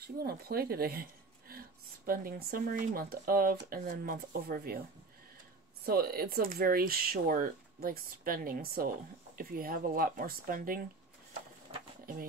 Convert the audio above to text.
She's gonna play today. Spending summary, month of, and then month overview. So it's a very short, like, spending. So if you have a lot more spending, I mean,